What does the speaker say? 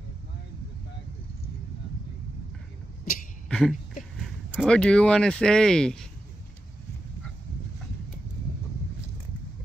What do you want to say?